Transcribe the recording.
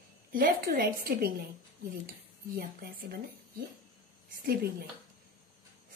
Left to right sleeping line, ये देखिए ये आपका ऐसे बना, ये स्लीपिंग लाइन।